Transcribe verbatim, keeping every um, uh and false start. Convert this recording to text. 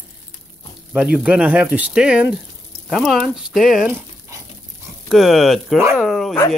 But you're gonna have to stand. Come on, stand. Good girl.